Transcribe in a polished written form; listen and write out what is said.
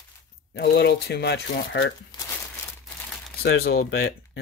A little too much won't hurt. So there's a little bit.